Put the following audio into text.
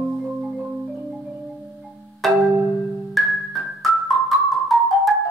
(no speech)